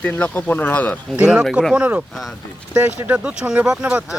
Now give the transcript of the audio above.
3,15,000। 3,15,000। হ্যাঁ জি। 23 লিটার দুধ, সঙ্গে বকনা বাচ্চা।